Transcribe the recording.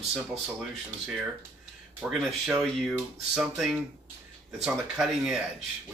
Simple Solutions here. We're going to show you something that's on the cutting edge.